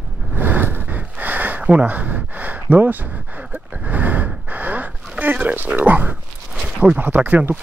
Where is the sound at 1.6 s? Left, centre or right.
Right.